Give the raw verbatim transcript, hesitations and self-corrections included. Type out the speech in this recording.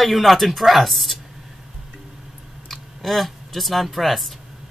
Are you not impressed? Eh, just not impressed.